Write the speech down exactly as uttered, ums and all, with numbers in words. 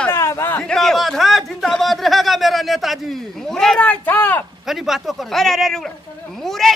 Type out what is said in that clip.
जिंदाबाद है, जिंदाबाद रहेगा मेरा नेताजी। मुरई छाप। कनी बातो करो। अरे अरे मुरई।